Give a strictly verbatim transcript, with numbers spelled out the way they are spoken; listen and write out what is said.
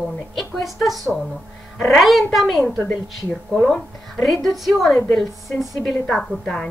E queste sono: rallentamento del circolo, riduzione della sensibilità cutanea.